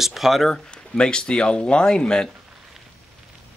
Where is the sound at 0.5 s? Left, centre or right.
Centre.